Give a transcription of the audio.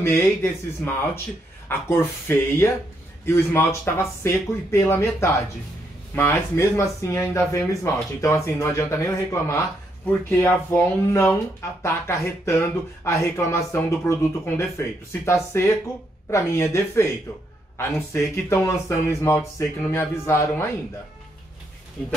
Amei desse esmalte, a cor feia, e o esmalte estava seco e pela metade. Mas mesmo assim ainda vem o esmalte. Então assim, não adianta nem eu reclamar, porque a Avon não tá acarretando a reclamação do produto com defeito. Se tá seco, pra mim é defeito. A não ser que estão lançando um esmalte seco e não me avisaram ainda. Então,